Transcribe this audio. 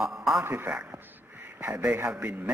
Artifacts. They have been